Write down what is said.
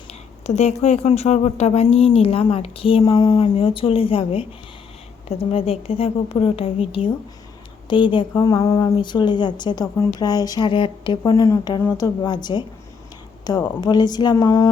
তো দেখো এখন শরবতটা বানিয়ে নিলাম, আর খেয়ে মামা মামিও চলে যাবে। তো তোমরা দেখতে থাকো পুরোটা ভিডিও। তো এই দেখো মামা মামি চলে যাচ্ছে, তখন প্রায় 8:30 8:45টার মতো বাজে। তো বলেছিলাম মামা।